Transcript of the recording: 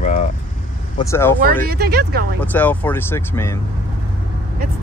About? What's the L40? Where do you think it's going? What's the L46 mean? It's